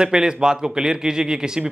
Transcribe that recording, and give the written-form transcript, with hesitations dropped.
पहले इस बात को क्लियर कीजिए कि किसी भी।